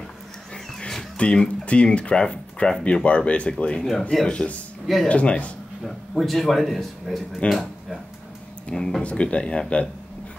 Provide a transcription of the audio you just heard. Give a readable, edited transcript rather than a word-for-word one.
Themed craft beer bar, basically. Yeah. Yes. Which is nice. Yeah. Which is what it is, basically. Yeah. And it's good that you have that.